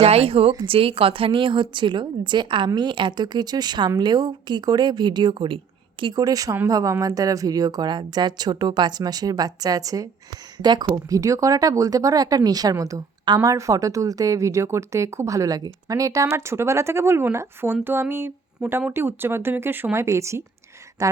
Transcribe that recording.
যাই হোক, যেই কথা নিয়ে হচ্ছিল যে আমি এত কিছু সামলেও কি করে ভিডিও করি, কি করে সম্ভব আমার দ্বারা ভিডিও করা, যার ছোট 5 মাসের বাচ্চা আছে। দেখো, ভিডিও করাটা বলতে পারো একটা নেশার মতো। আমার ফটো তুলতে, ভিডিও করতে খুব ভালো লাগে। মানে এটা আমার ছোটোবেলা থেকে বলবো না, ফোন তো আমি মোটামুটি উচ্চ মাধ্যমিকের সময় পেয়েছি। তার।